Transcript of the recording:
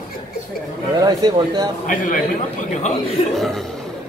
A ver, ahí sí, voltea. I just like, man, I'm fucking hungry.